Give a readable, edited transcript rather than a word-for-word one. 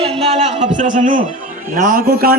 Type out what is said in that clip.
అందాల అప్సరసను నాకు.